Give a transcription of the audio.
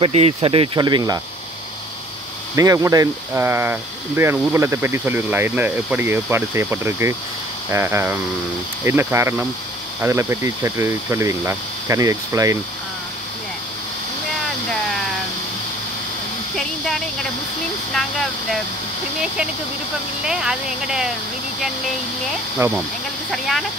பற்றி சற்று சொல்லுவீங்களா? நீங்கள் உங்களோட இன்றைய ஊர்வலத்தை பற்றி சொல்லுவீங்களா? என்ன, எப்படி ஏற்பாடு செய்யப்பட்டிருக்கு, என்ன காரணம், அதில் பற்றி சற்று சொல்லுவீங்களா? Can you explain? உண்மையாக அந்த தெரியும் தானே, எங்களோட முஸ்லீம்ஸ் நாங்கள் இந்த கிரிமேஷனுக்கு விருப்பம் இல்லை, அது எங்களோட ரிலிஜன்லேயே இல்லை. ஆமாம். எங்களுக்கு சரியான.